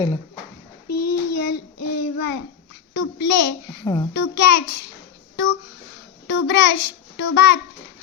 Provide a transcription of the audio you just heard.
PLAY, to play, to catch, to brush, to bath.